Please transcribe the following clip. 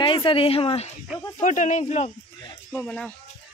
Guys और ये हमारा फोटो नहीं ब्लॉग वो बनाओ।